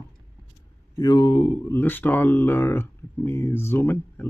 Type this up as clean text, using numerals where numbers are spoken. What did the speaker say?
You list all, let me zoom in.